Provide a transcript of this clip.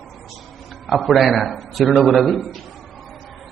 అప్పుడు ఆయన చిరునవ్వు నవ్వి,